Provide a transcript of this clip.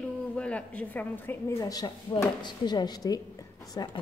Voilà, je vais faire montrer mes achats. Voilà ce que j'ai acheté. Ça.